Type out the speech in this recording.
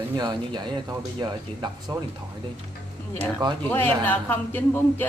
Nhờ như vậy thôi, bây giờ chị đọc số điện thoại đi. Dạ. Có gì của em là 0949.